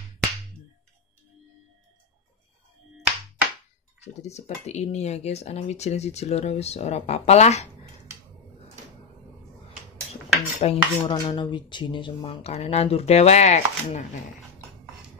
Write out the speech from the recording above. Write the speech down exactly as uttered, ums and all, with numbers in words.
So, jadi seperti ini ya guys. Ana wijine siji loro wis ora apa-apa lah. Pengen sing ora ana wijine semangkane nandur dewek. Nah.